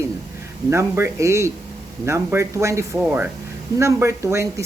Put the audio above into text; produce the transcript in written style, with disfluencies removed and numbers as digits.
Number 8, number 24, number 20.